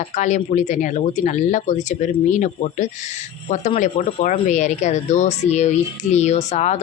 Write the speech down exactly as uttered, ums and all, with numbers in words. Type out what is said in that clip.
தக்காளியும் புளி தண்ணி அதில் ஊற்றி நல்லா கொதித்த பிறகு மீனை போட்டு கொத்தமல்லியை போட்டு குழம்பு இறக்கி அது தோசையோ இட்லியோ சாதம்.